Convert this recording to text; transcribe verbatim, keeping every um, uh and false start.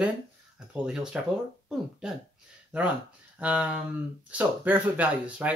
In, I pull the heel strap over, boom, done. They're on. Um, so barefoot values, right?